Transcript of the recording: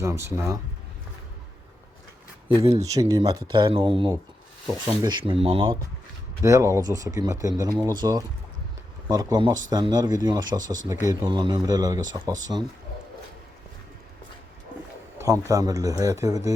Zirzəmisinə. Evin ilkin qiyməti təyin olunub 95 min manat. Real alıcı olsa qiymətdə endirim olacaq. Maraqlanmaq istəyənlər videonun aşağı hissəsində qeyd olunan nömrə ilə əlaqə saxlasın. Tam təmirli həyət evidir.